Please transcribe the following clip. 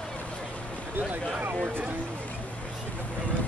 I did like that 4 times.